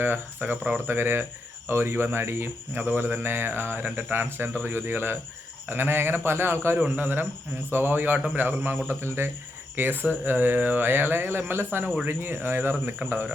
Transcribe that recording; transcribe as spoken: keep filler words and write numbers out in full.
സഹപ്രവർത്തകർ, ഒരു യുവനടി, അതുപോലെ തന്നെ രണ്ട് ട്രാൻസ്ജെൻഡർ യുവതികൾ, അങ്ങനെ അങ്ങനെ പല ആൾക്കാരും ഉണ്ട്. അന്നേരം സ്വാഭാവികമായിട്ടും രാഹുൽ മാങ്കൂട്ടത്തിന്റെ കേസ് അയാളെ അയാൾ M L A സ്ഥാനം ഒഴിഞ്ഞ് യഥാർത്ഥം നിൽക്കേണ്ട.